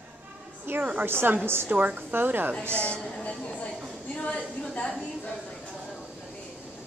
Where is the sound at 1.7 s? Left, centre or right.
Right.